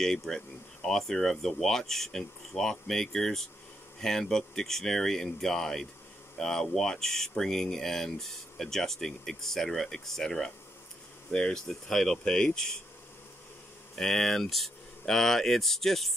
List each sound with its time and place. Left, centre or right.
0.0 s speech: centre
13.9 s speech: centre